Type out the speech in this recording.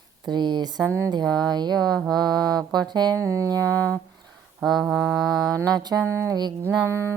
त्रिसन्ध्या यः पठेन्नरः न च विघ्नं.